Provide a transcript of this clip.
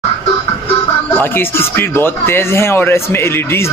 बाकी इसकी स्पीड बहुत तेज़ है और इसमें LEDs।